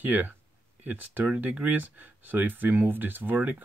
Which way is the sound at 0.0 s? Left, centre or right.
Right.